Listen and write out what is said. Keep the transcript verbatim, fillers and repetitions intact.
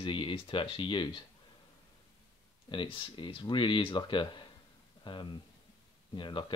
It is to actually use, and it's it really is like a um, you know like.